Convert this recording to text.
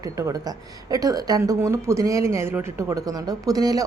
ഇട്ട് കൊടുക്കുക. ഇട്ട് 2-3 പുതിനയില ഞാൻ ഇതിലോട്ട് ഇട്ട് കൊടുക്കുന്നുണ്ട്. പുതിനയില.